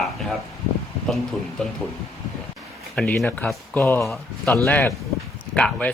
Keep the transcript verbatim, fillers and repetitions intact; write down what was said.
นะครับ ต้นทุนต้นทุน อันนี้นะครับก็ตอนแรก กะไว้